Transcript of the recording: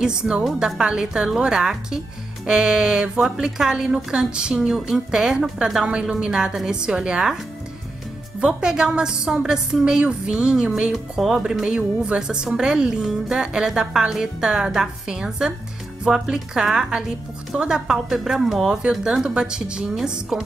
Snow, da paleta Lorac. Vou aplicar ali no cantinho interno para dar uma iluminada nesse olhar. Vou pegar uma sombra assim meio vinho, meio cobre, meio uva. Essa sombra é linda, ela é da paleta da Fenza. Vou aplicar ali por toda a pálpebra móvel, dando batidinhas com